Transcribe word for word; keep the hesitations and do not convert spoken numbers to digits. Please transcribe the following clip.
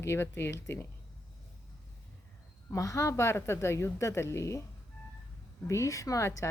ಇವತ್ತು ಹೇಳ್ತೀನಿ. ಮಹಾಭಾರತದ ಯುದ್ಧದಲ್ಲಿ ಭೀಷ್ಮಾಚಾರ್ಯ.